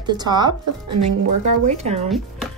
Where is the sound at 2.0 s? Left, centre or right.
Centre.